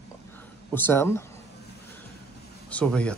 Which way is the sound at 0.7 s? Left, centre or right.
Centre.